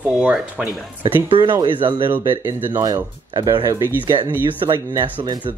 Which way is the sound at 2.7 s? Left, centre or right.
Right.